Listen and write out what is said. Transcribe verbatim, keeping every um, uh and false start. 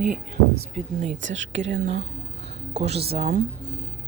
І спідниця шкіряна, кожзам.